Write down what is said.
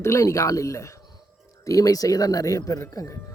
இன்னைக்கு ஆள் இல்லை. தீமை செய்ய தான் நிறைய பேர் இருக்காங்க.